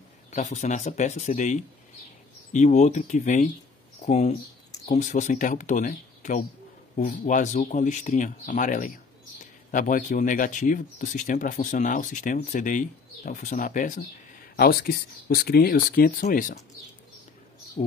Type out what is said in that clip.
Para funcionar essa peça, o CDI. E o outro que vem com como se fosse um interruptor, né? Que é o azul com a listrinha amarela aí. Tá bom? Aqui o negativo do sistema para funcionar o sistema do CDI, para funcionar a peça. Os 500 são esses, ó.